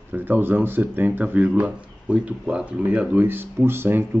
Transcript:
Então ele está usando 70,8462%